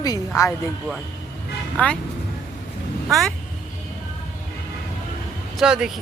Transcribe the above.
আয় দেখবো, আয় আয় আয়, চ দেখি।